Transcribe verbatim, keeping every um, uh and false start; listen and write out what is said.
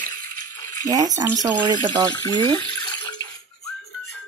Yes, I'm so worried about you.